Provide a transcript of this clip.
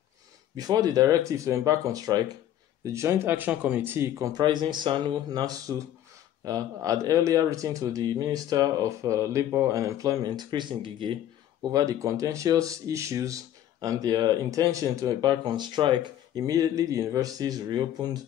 Before the directive to embark on strike, the Joint Action Committee comprising SSANU, NASU had earlier written to the Minister of Labour and Employment, Chris Ngige, over the contentious issues and their intention to embark on strike immediately the universities reopened.